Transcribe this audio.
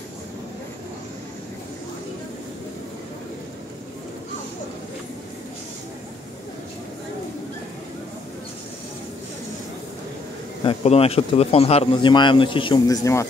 Так, подумав, якщо телефон гарно знімає вночі, чому б не знімати.